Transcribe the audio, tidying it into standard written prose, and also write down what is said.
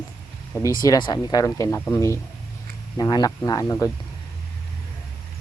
Busy lang sa ami karon kay naa pa mi nanganak nga ano god.